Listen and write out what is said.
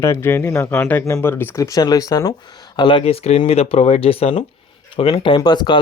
Contact చేయండి. నా contact number డిస్క్రిప్షన్లో ఇస్తాను, అలాగే స్క్రీన్ మీద ప్రొవైడ్ చేస్తాను. ఓకేనా? Timepass call.